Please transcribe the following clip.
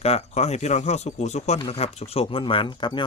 ก็ขอให้พี่น้องเฮาสุผู้สุคนนะครับ โชคๆ หมานๆ กับแนว